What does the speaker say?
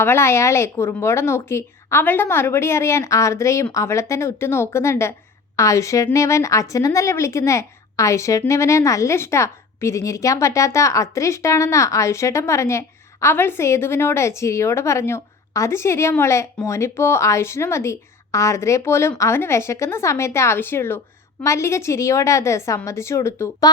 അവൾ അയാളെ കുറുമ്പോടെ നോക്കി. അവളുടെ മറുപടി അറിയാൻ ആർദ്രയും അവളെ തന്നെ ഉറ്റുനോക്കുന്നുണ്ട്. ആയുഷേട്ടനെ ഇവൻ അച്ഛനെന്നല്ലേ വിളിക്കുന്നേ? ആയുഷേട്ടനെ ഇവനെ നല്ല ഇഷ്ടാ, പിരിഞ്ഞിരിക്കാൻ പറ്റാത്ത അത്ര ഇഷ്ടാണെന്നാ ആയുഷേട്ടൻ പറഞ്ഞേ. അവൾ സേതുവിനോട് ചിരിയോടെ പറഞ്ഞു. അത് ശരിയാ മോളെ, മോനിപ്പോ ആയുഷിന് മതി. ആർദ്രയെ പോലും അവന് വിശക്കുന്ന സമയത്തെ ആവശ്യമുള്ളൂ. മല്ലിക ചിരിയോടെ അത് സമ്മതിച്ചു കൊടുത്തു.